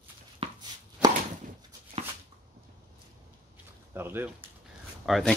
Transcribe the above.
That'll do. All right, thanks.